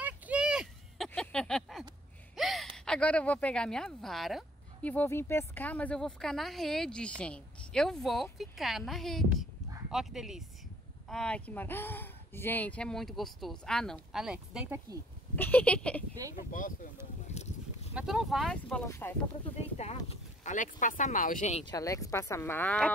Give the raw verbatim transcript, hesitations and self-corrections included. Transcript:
Aqui! Agora eu vou pegar minha vara e vou vir pescar, mas eu vou ficar na rede, gente. Eu vou ficar na rede. Ó que delícia. Ai, que maravilha. Gente, é muito gostoso. Ah, não. Alex, deita aqui. Deita. Não posso andar. Mas tu não vai se balançar, é só pra tu deitar. Alex passa mal, gente. Alex passa mal.